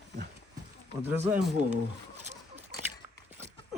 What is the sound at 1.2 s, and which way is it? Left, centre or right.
Speech, right.